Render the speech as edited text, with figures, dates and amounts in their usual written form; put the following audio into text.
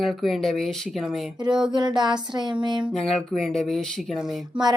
ഞങ്ങൾക്ക് വേണ്ടി അപേക്ഷിക്കണമേ. രോഗികളുടെ ആശ്രയമേ, ഞങ്ങൾക്ക് വേണ്ടി അപേക്ഷിക്കണമേ.